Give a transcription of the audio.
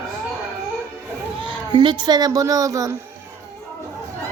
Lütfen abone olun.